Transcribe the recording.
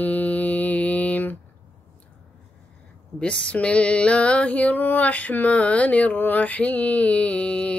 بسم الله الرحمن الرحيم.